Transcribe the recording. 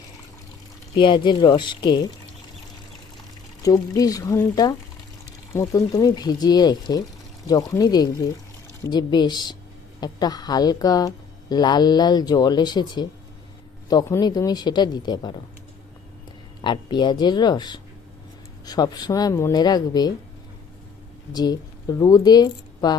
পেঁয়াজের রসকে 24 ঘন্টা মতন তুমি ভিজিয়ে রেখে যখনই দেখবে যে বেশ একটা হালকা লাল লাল জল এসেছে, তখনই তুমি সেটা দিতে পারো। আর পেঁয়াজের রস সবসময় মনে রাখবে যে রোদে বা